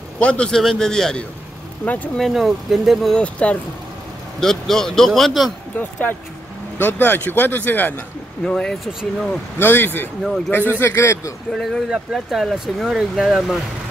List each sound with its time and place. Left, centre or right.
0.2 s a man's voice: centre
3.2 s a man's voice: centre
4.4 s speech: centre
5.8 s speech: left
8.5 s a man's voice: centre
9.6 s a man's voice: left
11.5 s speech: centre